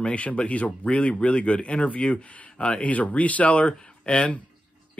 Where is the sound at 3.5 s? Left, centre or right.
Left.